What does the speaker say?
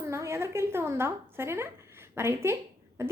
ఉన్నాం, ఎదరికెళ్తూ ఉందాం, సరేనా? మరైతే.